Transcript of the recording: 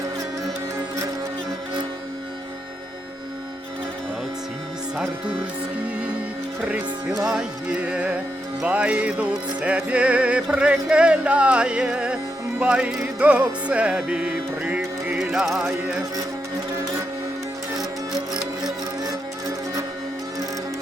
А цісар турський присилає, байду к собі прихиляє, байду к собі прихиляє.